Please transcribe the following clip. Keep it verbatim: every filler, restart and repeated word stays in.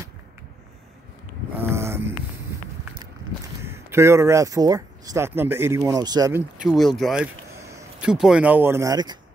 Um, Toyota RAV four, stock number eighty-one oh seven, two-wheel drive, two point oh automatic.